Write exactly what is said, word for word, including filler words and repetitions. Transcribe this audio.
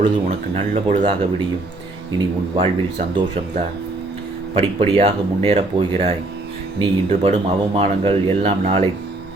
பொழுது உனக்கு நல்ல பொழுதாக விடியும். இனி உன் வாழ்வில் சந்தோஷம்தான். படிப்படியாக முன்னேறப் போகிறாய். நீ இன்று படும் அவமானங்கள் எல்லாம் நாளை.